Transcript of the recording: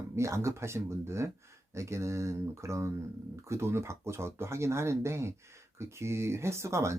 안 급하신 분들에게는 그런 그 돈을 받고 저도 하긴 하는데 그 횟수가.